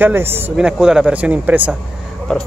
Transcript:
Sociales, bien acuda a la versión impresa para.